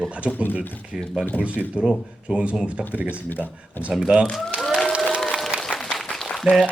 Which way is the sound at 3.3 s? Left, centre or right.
Left.